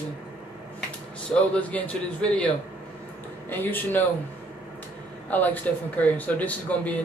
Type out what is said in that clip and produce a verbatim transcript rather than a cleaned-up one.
So let's get into this video. And you should know I like Stephen Curry, so this is gonna be